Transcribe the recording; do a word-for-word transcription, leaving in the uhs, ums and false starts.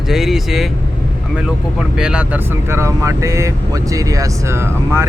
જઈ રહી છે. અમે લોકો પણ પહેલાં દર્શન કરવા માટે પહોંચી રહ્યા છે. અમારે.